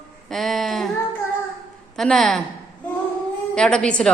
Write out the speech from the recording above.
തന്നെ എവിടെ? ബീച്ചിലോ?